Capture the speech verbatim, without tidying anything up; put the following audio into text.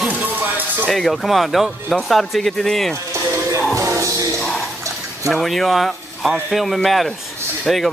There you go. Come on. Don't don't stop until you get to the end. You know, when you're on, on film, it matters. There you go.